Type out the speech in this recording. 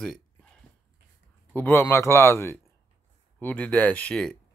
Who broke my closet? Who did that shit?